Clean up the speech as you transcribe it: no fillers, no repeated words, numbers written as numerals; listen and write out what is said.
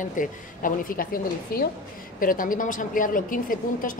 La bonificación del ICIO, pero también vamos a ampliarlo 15 puntos.